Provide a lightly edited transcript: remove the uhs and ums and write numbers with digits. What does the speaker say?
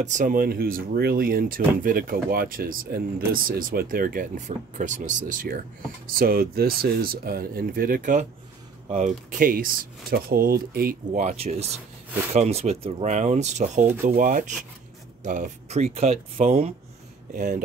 Someone who's really into Invidica watches, and this is what they're getting for Christmas this year. So this is an Invidica case to hold 8 watches. It comes with the rounds to hold the watch, pre-cut foam, and